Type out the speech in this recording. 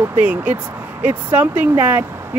thing. It's something that,